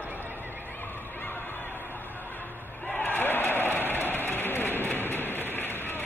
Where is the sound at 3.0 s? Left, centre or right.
Left.